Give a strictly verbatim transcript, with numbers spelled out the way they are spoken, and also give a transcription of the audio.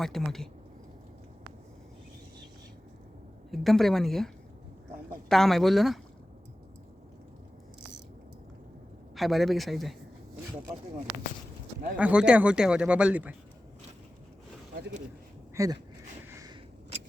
वाटते मोठी. एकदम प्रेमाने घे. ताम आहे बोललो ना. हाय, बऱ्यापैकी साईज आहे. आणि होट्या होट्या होट्या बबल दीप आहे. हे.